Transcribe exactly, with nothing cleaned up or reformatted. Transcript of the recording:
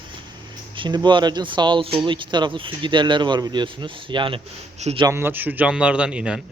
Şimdi bu aracın sağlı solu iki taraflı su giderleri var biliyorsunuz. Yani şu camlar, şu camlardan inen.